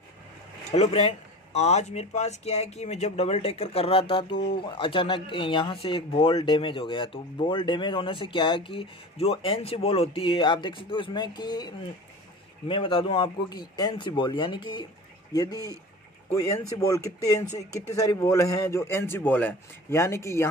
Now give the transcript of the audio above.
Hello friend, आज मेरे पास क्या है कि मैं जब डबल टेकर कर रहा था तो अचानक यहाँ से एक बॉल डैमेज हो गया। तो बॉल डैमेज होने से क्या है कि जो एनसी बॉल होती है, आप देख सकते हो इसमें कि मैं बता दूं आपको कि एनसी बॉल यानी कि यदि कोई एनसी बॉल कितनी सारी बॉल हैं जो एनसी बॉल है, यानी कि यहाँ।